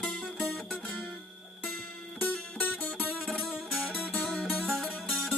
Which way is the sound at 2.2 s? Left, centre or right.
Left.